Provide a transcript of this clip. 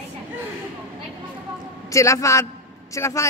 Ce la fa, ce la fai?